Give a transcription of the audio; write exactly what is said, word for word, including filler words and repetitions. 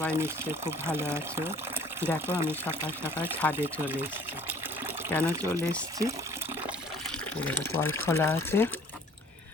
সবাই নিশ্চয়ই খুব ভালো আছো। দেখো, আমি সকাল সকাল ছাদে চলে এসেছি। কেন চলে এসেছি? দেখো, কল খোলা আছে।